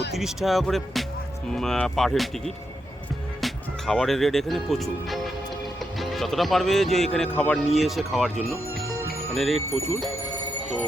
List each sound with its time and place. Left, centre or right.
0.1 s speech: centre
9.3 s speech: centre